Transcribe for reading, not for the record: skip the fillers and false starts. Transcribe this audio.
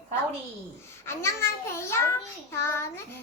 가오리. 안녕하세요. 저는